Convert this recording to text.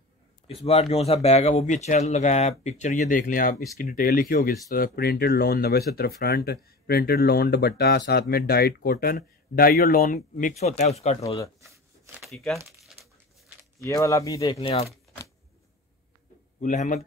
इस बार जो सा बैग है वो भी अच्छा लगाया है। पिक्चर ये देख लें आप, इसकी डिटेल लिखी होगी इस तरह, printed lawn 90-70 front, printed lawn दुपट्टा, साथ में died cotton, die और लॉन मिक्स होता है उसका ट्राउज़र, ठीक है। ये वाला भी देख लें आप, गुल अहमद।